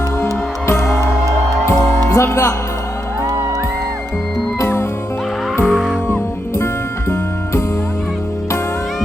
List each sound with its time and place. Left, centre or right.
0.7 s music: left
1.0 s music: right
2.1 s speech: left
4.6 s music: left
5.6 s music: centre